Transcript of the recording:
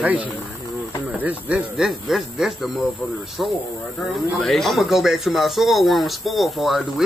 Man. You know what I'm talking about? That's the motherfucking soil right there. I'm gonna go back to my soil where I'm spoiled before I do.